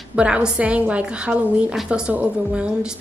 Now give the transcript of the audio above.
But I was saying, like, Halloween, I felt so overwhelmed just